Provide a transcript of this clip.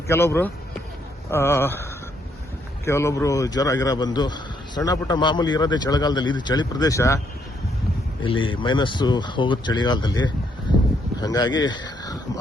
ಕೆಲವೊಬ್ರು ಜ್ವರ ಗಿರ ಬಂದು ಸಣ್ಣ ಪುಟ್ಟ ಮಾಮೂಲಿ ಇರೋದೇ ಚಳಿಗಾಲದಲ್ಲಿ. ಇದು ಚಳಿ ಪ್ರದೇಶ, ಇಲ್ಲಿ ಮೈನಸ್ಸು ಹೋಗುತ್ತೆ ಚಳಿಗಾಲದಲ್ಲಿ. ಹಾಗಾಗಿ.